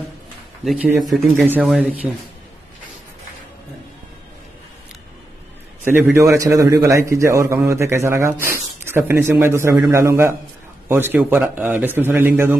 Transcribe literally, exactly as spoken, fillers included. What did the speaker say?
देखिए ये फिटिंग कैसे हुआ है, देखिए। चलिए वीडियो अगर अच्छा लगा तो वीडियो को लाइक कीजिए और कमेंट बताइए कैसा लगा। इसका फिनिशिंग मैं दूसरा वीडियो में डालूंगा और इसके ऊपर डिस्क्रिप्शन में लिंक दे दूंगा।